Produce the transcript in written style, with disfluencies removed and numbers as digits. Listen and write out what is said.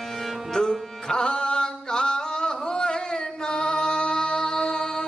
दुखा का होए ना।